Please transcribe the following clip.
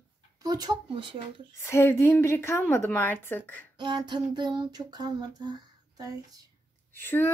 Bu çok mu şey olur? Sevdiğim biri kalmadı mı artık? Yani tanıdığım çok kalmadı. Da hiç. Şu.